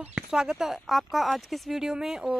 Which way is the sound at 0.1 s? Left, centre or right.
Centre.